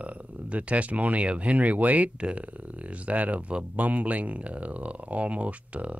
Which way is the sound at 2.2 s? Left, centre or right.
Right.